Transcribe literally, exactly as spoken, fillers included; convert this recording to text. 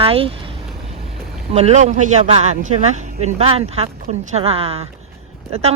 ายๆเหมือนโรงพยาบาลใช่ไหมเป็นบ้านพักคนชรา จะต้อง